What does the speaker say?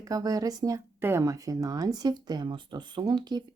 Вересня, тема фінансів, тема стосунків.